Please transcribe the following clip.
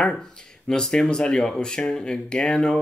Nós temos ali, ó, o Sean Gano,